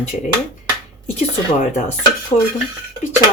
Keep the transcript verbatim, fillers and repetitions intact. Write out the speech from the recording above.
Tencereye iki su bardağı süt koydum. Bir çay